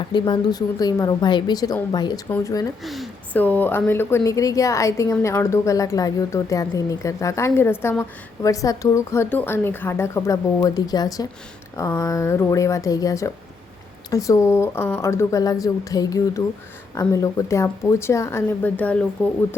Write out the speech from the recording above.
રાખડી બાંધું છું તો એ મારો ભાઈ બી છે, તો હું ભાઈ જ કહું છું એને. સો અમે લોકો નીકળી ગયા. I think અમને અડધો કલાક લાગ્યો હતો ત્યાંથી નીકળતા, કારણ કે રસ્તામાં વરસાદ થોડુંક હતું અને ખાડા ખબડા બહુ વધી ગયા છે, રોડ એવા થઈ ગયા છે. સો અડધો કલાક જેવું થઈ ગયું હતું. અમે લોકો ત્યાં પહોંચ્યા અને બધા લોકો.